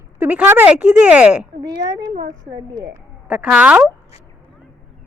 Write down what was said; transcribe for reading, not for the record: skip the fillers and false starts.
তুমি খাবে কি দিয়ে? বিরিয়ানি মশলা দিয়ে। তা খাও।